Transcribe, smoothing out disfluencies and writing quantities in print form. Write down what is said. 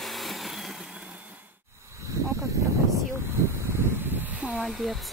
О, как прокосил. Молодец.